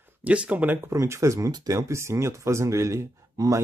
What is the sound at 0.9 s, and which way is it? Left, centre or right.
Speech, right.